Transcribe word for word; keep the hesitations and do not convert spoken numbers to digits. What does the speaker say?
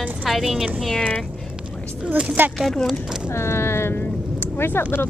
Hiding in here. Where's Look at that dead one. Um, where's that little